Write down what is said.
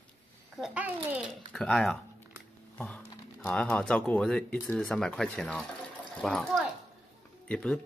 可爱呢。可爱啊！哦，好啊好，照顾我这一只300块钱哦，好不好？贵。也不是。